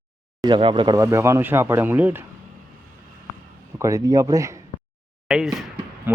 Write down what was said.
હવે આપણે કરવા બેસવાનું છે આપણે મુલેટ કરી દઈએ આપણે. ગાઈઝ.